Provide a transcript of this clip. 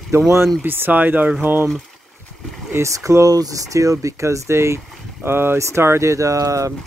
The one beside our home is closed still because they started